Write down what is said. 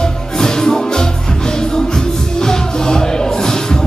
哎呦。